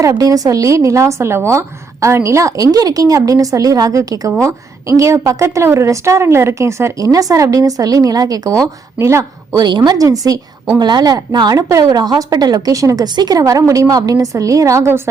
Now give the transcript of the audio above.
அப்படின்னு சொல்லி நிலா சொல்லவும், நிலா எங்கே இருக்கீங்க அப்படின்னு சொல்லி ராகவ் கேட்கவும், இங்கே பக்கத்தில் ஒரு ரெஸ்டாரண்ட்ல இருக்கேன் சார். என்ன சார் அப்படின்னு சொல்லி நிலா கேட்கவும், நிலா ஒரு எமர்ஜென்சி, உங்களால் நான் அனுப்புகிற ஒரு ஹாஸ்பிட்டல் லொக்கேஷனுக்கு சீக்கிரம் வர முடியுமா அப்படின்னு சொல்லி ராகவ்.